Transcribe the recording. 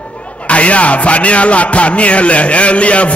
Aya vaniala kaniele elia.